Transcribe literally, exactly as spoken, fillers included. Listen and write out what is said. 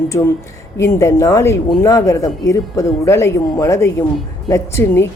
என்றும் இந்த நாளில் உண்ணாவிரதம் இருப்பது உடலையும் மனதையும் நச்சு நீ.